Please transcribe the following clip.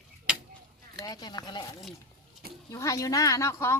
แล้วจังนั้นก็แล้วแล้วนี่ อยู่ไฮ่อยู่นาเนาะ ของ